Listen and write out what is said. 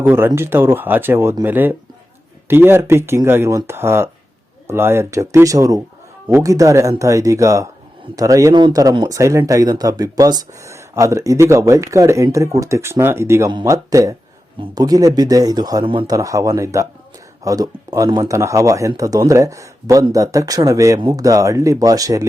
ಹಾಗೂ ರಂಜಿತ್ ಅವರು ಆಚೆ ಹೋದ್ಮೇಲೆ TRP king ಆಗಿರುವಂತಹ ಲಾಯರ್ ಜಗದೀಶ್ ಅವರು ಹೋಗಿದ್ದಾರೆ ಅಂತ ಇದೀಗ ಒಂಥರ ಏನೋ ಒಂಥರ ಸೈಲೆಂಟ್ ಆಗಿದಂತಹ ಬಿಗ್ ಬಾಸ್. ಆದರೆ ಇದೀಗ wild card entry ಕೊಟ್ಟ ತಕ್ಷಣ ಇದೀಗ ಮತ್ತೆ ಭುಗಿಲೆ ಬಿದ್ದೆ ಇದು ಹನುಮಂತನ ಹವನ ಇದ್ದ. ಹೌದು, ಹನುಮಂತನ ಹವ ಎಂಥದ್ದು ಅಂದರೆ ಬಂದ ತಕ್ಷಣವೇ ಮುಗ್ಧ ಹಳ್ಳಿ ಭಾಷೆಯಲ್ಲಿ.